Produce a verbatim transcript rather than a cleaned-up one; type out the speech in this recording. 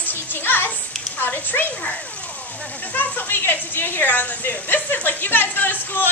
Teaching us how to train her. Because that's what we get to do here on the zoo. This is like you guys go to school.